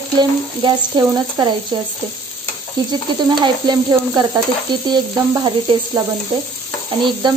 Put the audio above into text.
Flame gas ठेवूनच करायची असते. ही जितकी तुम्ही हाय फ्लेम ठेवून करता तितकी ती एकदम भारी टेस्टला बनते आणि एकदम.